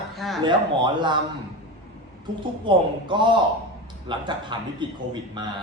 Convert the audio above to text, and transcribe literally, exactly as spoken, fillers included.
ค่ะ แล้วหมอลำทุกๆวงก็หลังจากผ่านวิกฤตโควิดมา